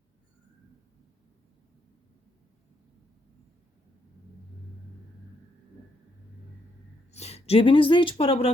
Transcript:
Cebinizde hiç para